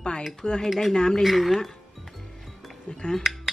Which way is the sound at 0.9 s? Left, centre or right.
Left.